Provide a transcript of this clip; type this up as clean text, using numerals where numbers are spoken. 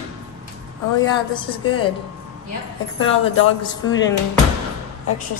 Oh yeah, this is good. Yep. I can put all the dog's food and extra.